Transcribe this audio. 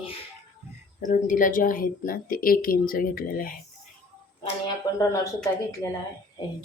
रुंदीला जे आहेत ना ते 1 इंच घेतलेले आहेत आणि आपण रनरसुद्धा घेतलेला आहे.